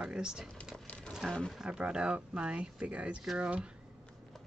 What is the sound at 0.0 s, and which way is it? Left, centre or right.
Speech, centre.